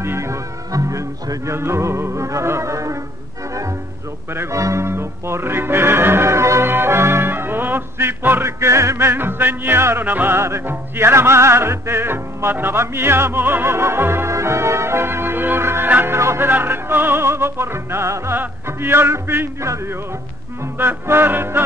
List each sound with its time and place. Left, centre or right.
0.0 s music: right
4.3 s music: right
4.6 s music: right
4.8 s music: right
16.2 s music: right
16.4 s music: right
20.7 s music: right